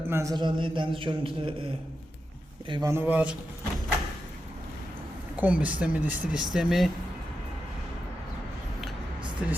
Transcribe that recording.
Mənzərəli, dəniz görüntülü eyvanı var. Kombi sistemi, istilik sistemi. İstilik.